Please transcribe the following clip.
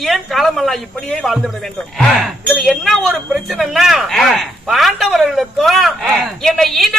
ஏன் காலமெல்லாம் இப்படியே வாழ்ந்து விட வேண்டும்? இதுல என்ன ஒரு பிரச்சனைன்னா, பாண்டவர்களுக்கும் என்னை ஈண்ட